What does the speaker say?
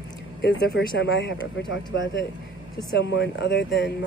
It is the first time I have ever talked about it to someone other than